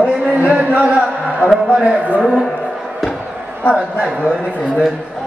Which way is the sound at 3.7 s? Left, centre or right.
Centre.